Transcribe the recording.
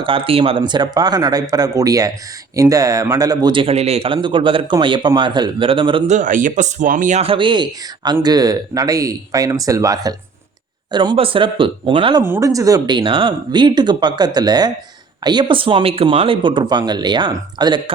கார்த்திகை மாதம் சிறப்பாக நடைபெறக்கூடிய இந்த மண்டல பூஜைகளிலே கலந்து கொள்வதற்கும் ஐயப்பமார்கள் விரதமிருந்து ஐயப்ப சுவாமியாகவே அங்கு நடை பயணம் செல்வார்கள். அது ரொம்ப சிறப்பு. உங்களால் முடிஞ்சது அப்படின்னா வீட்டுக்கு பக்கத்தில் ஐயப்ப சுவாமிக்கு மாலை போட்டிருப்பாங்க இல்லையா, அதில்